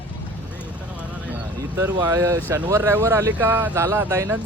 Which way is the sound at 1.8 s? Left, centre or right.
Centre.